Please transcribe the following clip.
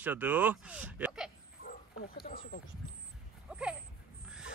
셔도. 오케이. 화장실 가고 싶다. 오케이.